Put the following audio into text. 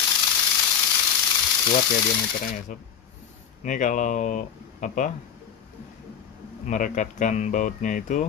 Kuat ya dia muternya ya sob. Ini kalau apa, merekatkan bautnya itu.